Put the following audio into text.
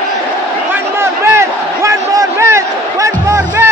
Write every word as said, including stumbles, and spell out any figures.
One more match, one more match, one more match.